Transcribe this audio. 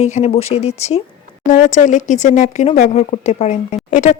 এখানে বসিয়ে দিচ্ছি। আপনারা চাইলে কিচেন ন্যাপকিনও ব্যবহার করতে পারেন। এটা।